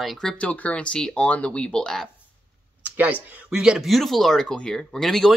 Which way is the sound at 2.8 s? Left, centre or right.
Right.